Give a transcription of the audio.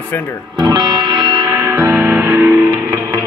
Fender.